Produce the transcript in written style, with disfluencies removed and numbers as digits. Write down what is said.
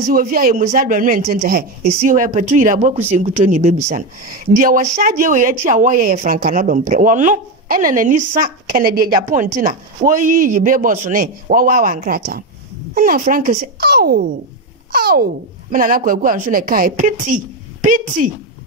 Sɛ wɔ fie a yɛ musa dɔnwe ntente hɛ esie hɔ ɛpɛtu yiri aboa kusie nkuto ne ebɛbisa no. Deɛ wɔhyɛ adeɛ wɔ akyi a wɔyɛ yɛ Frank Annoh-Dompreh. Wɔno ɛna n'ani sa Kennedy Agyapong nti na wɔyiyi billboards ne wɔwaawa nkrataa. Ɛna Frank sɛ, "Ao, ao," me Nana Kwaku Anso na ɛkae, pity, pity.